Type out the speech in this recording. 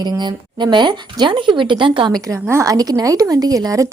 இருங்க. நம்ம ஜானகி வீட்டு தான் காமிக்கிறாங்க. அன்னைக்கு நைட்டு வந்து எல்லாரும்.